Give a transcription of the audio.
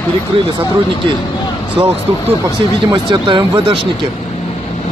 Перекрыли сотрудники силовых структур, по всей видимости, это МВДшники.